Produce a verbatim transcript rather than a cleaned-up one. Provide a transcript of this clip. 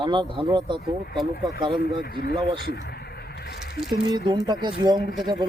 राहणार धानोरा तातोड, तालुका कारंजा, जिल्हा वाशिम. इथं मी दोन टाक्या जीवामृताच्या.